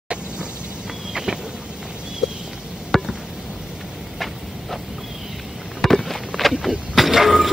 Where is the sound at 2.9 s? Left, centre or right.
Centre.